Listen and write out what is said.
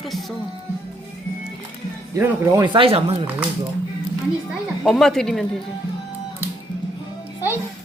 겠어. 이러놓고 령원이 사이즈 안 맞으면 되는 거야. 아니, 사이즈 안 엄마 드리면 되지. 사이즈.